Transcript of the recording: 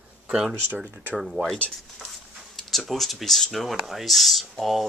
Ground has started to turn white. It's supposed to be snow and ice all